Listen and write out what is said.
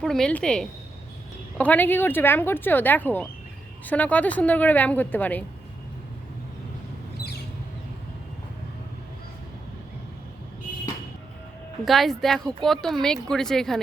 কাপড় মেলতে। ওখানে কি করছো? ব্যায়াম করছো? দেখো সোনা কত সুন্দর করে ব্যায়াম করতে পারে। গাইস দেখো কত মেঘ করেছে এখানে।